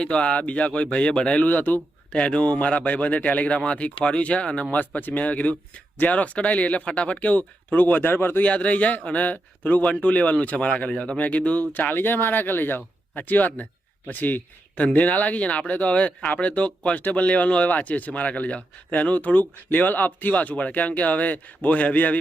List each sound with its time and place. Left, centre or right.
0.0 s speech: centre
1.5 s speech: left
2.1 s speech: centre
4.9 s speech: left
8.4 s speech: left